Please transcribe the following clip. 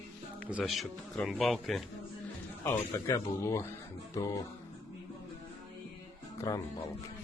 За счет кранбалки. А отаке було до кранбалки.